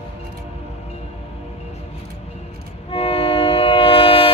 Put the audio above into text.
(no speech)